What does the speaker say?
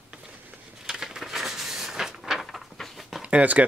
And it's got